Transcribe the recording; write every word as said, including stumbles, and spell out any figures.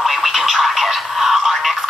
Way we can track it. Our next